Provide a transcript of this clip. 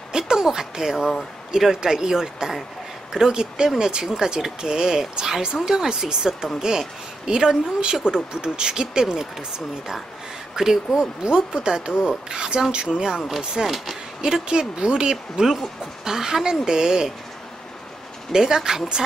했던 것 같아요. 1월달, 2월달. 그러기 때문에 지금까지 이렇게 잘 성장할 수 있었던 게 이런 형식으로 물을 주기 때문에 그렇습니다. 그리고 무엇보다도 가장 중요한 것은 이렇게 물이 물 고파 하는데 내가